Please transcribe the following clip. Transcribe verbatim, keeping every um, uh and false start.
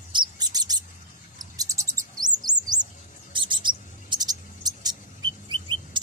(no speech)